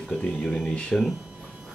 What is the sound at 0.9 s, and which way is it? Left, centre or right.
Speech, centre.